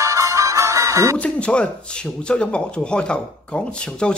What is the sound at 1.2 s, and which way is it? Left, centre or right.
Speech, left.